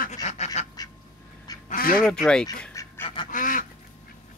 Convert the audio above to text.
You're a drake.